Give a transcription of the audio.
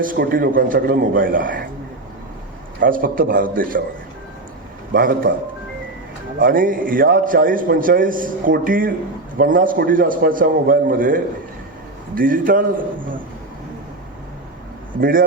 कोटी लोकांच्याकडे मोबाईल आहे आज फक्त भारत देशामध्ये, भारतात. आणि या 40-45 कोटी, 50 कोटीच्या आसपासच्या मोबाईलमध्ये डिजिटल मीडिया.